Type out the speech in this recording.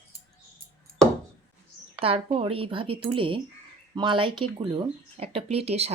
তারপর এইভাবে তুলে মালাই কেকগুলো একটা প্লেটে।